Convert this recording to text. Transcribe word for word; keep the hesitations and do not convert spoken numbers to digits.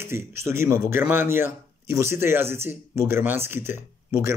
Што ги има во Германија и во сите јазици, во германските, во.